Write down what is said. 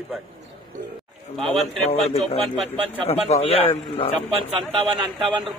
52, 53, 54, 55, 56 रुपया, 56, 57, 58.